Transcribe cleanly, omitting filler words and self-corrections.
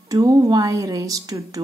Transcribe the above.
2y raised to 2.